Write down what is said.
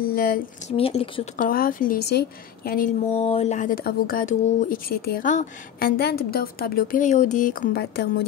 الكيمياء اللي كنتو تقراوها في ال lycée، يعني المول، عدد افوغادرو et cetera. And then تبداو في tableau périodique ومن بعد.